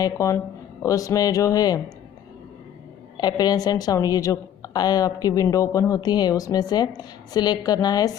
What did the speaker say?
Icon, उसमें जो है appearance and sound, ये जो आपकी विंडो ओपन होती है उसमें से सिलेक्ट करना है।